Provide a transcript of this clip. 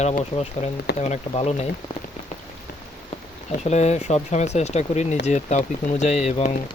বসবাস করেন তেমন একটা ভালো নেই। আসলে সবসময় চেষ্টা করি নিজের তৌফিক অনুযায়ী এবং।